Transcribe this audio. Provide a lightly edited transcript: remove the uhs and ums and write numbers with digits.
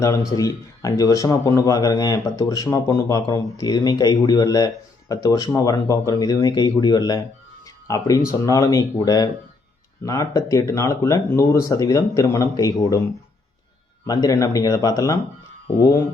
இருந்தாலும் சரி, 5 வருஷமாக பொண்ணு பார்க்குறேங்க, 10 வருஷமாக பொண்ணு பார்க்குறோம், எதுவுமே கைகூடி வரல, 10 வருஷமாக வரன் பார்க்குறோம், எதுவுமே கைகூடி வரல அப்படின்னு சொன்னாலுமே கூட 48 நாளுக்குள்ளே 100% திருமணம் கைகூடும். மந்திரம் என்ன அப்படிங்கிறத பார்த்தலாம். ஓம்.